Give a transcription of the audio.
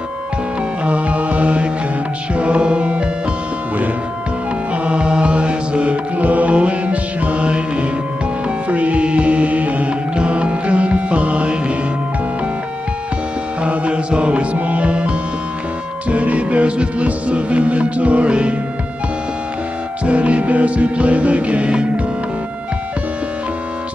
I control with eyes aglow and shining, free and unconfining. How there's always more. Teddy bears with lists of inventory. Teddy bears who play the game.